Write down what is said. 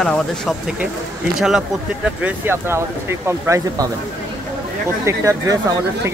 আমাদের সব থেকে ইনশাল্লাহ প্রত্যেকটা ড্রেসই আপনারা আমাদের থেকে কম প্রাইসে পাবেন। প্রত্যেকটা ড্রেস আমাদের থেকে।